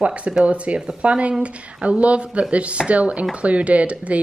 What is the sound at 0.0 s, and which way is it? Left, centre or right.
Speech, right.